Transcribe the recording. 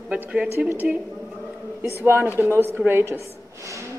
But creativity is one of the most courageous.